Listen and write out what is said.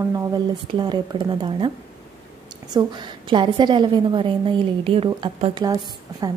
നോവലിസ്റ്റിൽ അറിയപ്പെടുന്നതാണ്. So Clarissa ഡാലവേ എന്ന് പറയുന്ന ഈ ലേഡി ഒരു അപ്പർ ക്ലാസ്